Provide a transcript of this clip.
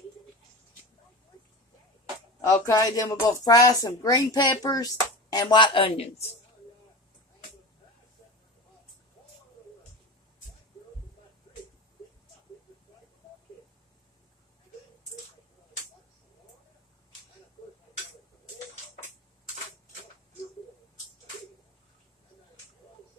Okay, then we're going to fry some green peppers and white onions.